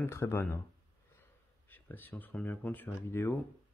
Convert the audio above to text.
Très bonne, hein. Je sais pas si on se rend bien compte sur la vidéo.